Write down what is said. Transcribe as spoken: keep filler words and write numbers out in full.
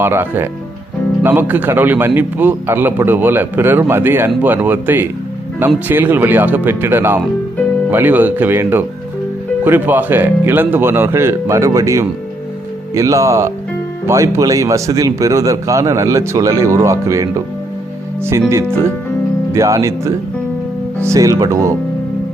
மாறாக நமக்கு கடவுளின் மன்னிப்பு அருளப்படுவது போல பிறரும் அதே அன்பு அனுபவத்தை நம் செயல்கள் வழியாக பெற்றிட நாம் வழிவகுக்க வேண்டும். குறிப்பாக இழந்து போனவர்கள் மறுபடியும் எல்லா வாய்ப்புகளையும் வசதியும் பெறுவதற்கான நல்ல சூழலை உருவாக்க வேண்டும். சிந்தித்து தியானித்து செயல்படுவோம்.